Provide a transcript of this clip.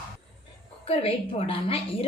Cooker wait போடாமல்.